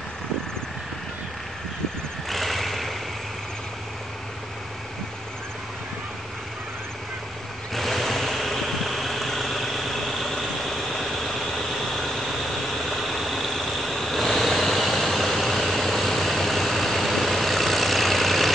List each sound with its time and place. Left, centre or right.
2.2 s vehicle: centre
7.7 s vehicle: centre